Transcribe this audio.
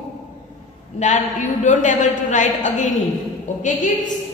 Now you don't able to write again it. Okay, kids?